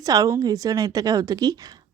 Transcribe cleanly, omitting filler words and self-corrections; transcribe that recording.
चाळून घ्यायचं, नाही तर काय होतं की.